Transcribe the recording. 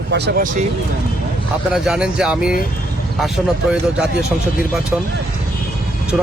পাশাপাশি আপনারা জানেন যে আমি আসন্ন ত্রয়োদশ জাতীয় সংসদ নির্বাচন।